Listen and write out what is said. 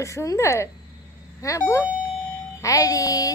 সুন্দর। হ্যাঁ বু, হ্যারি।